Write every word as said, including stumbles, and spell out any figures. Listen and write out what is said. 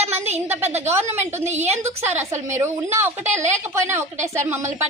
మంది ఇంత పెద్ద గవర్నమెంట్ ఉంది, ఎందుకు సార్ అసలు మీరు ఉన్నా ఒకటే లేకపోయినా ఒకటే సార్ మమ్మల్ని.